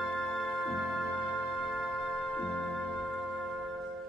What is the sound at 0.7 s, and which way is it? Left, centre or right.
Music, centre.